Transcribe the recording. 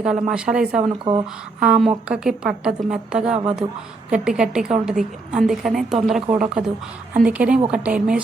మసాలా వేసామనుకో ఆ ముక్కకి పట్టదు, మెత్తగా అవ్వదు, గట్టి గట్టిగా ఉంటుంది. అందుకని తొందరగా ఉడకదు. అందుకని ఒక 10 మినిట్స్.